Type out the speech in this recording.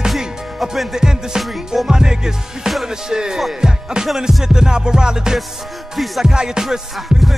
Up in the industry, all my niggas, we feeling the shit. Fuck that. I'm killing the shit, then I virologist, the psychiatrist.